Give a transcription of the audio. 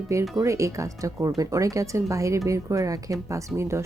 বের করে এই কাজটা করবেন। অনেকে আছেন বাইরে বের করে রাখেন 5 মিনিট 10।